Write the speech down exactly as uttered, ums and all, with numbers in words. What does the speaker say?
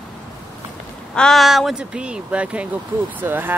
Ah, I went to pee, but I can't go poop, so I have.